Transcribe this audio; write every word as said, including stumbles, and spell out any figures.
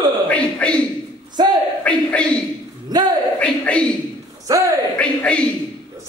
에이 에이 셋, 에이 에이 넷, 에이 에이 셋, 에이 에이.